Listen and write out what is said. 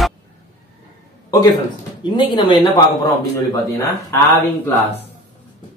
Okay friends, இன்னைக்கு நம்ம என்ன பார்க்க போறோம் அப்படின்னு சொல்லி பாத்தீங்கன்னா ஹேவிங் கிளாஸ்.